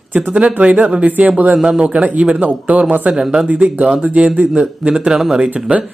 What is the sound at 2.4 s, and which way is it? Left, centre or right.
Speech, right.